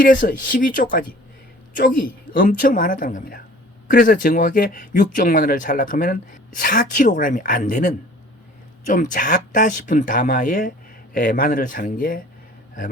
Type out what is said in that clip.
1에서 12쪽까지 쪽이 엄청 많았다는 겁니다. 그래서 정확하게 6쪽 마늘을 살라 하면 4kg이 안 되는 좀 작다 싶은 다마에 마늘을 사는 게.